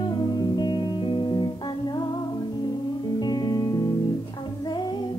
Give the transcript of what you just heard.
I know you. I live.